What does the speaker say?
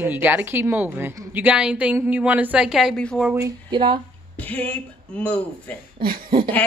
You got to keep moving. You got anything you want to say, Kay, before we get off? Keep moving.